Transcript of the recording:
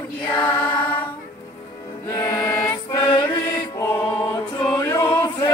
Nech spevy počujú.